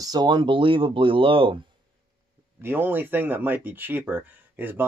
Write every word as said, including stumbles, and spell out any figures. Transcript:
So unbelievably low. The only thing that might be cheaper is buying.